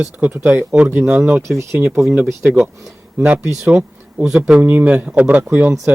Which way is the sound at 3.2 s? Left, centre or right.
Right.